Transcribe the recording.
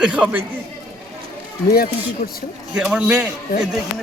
খাবে কি? মেয়ে এখন কি করছেন? আমার মেয়ে এই যে এখানে।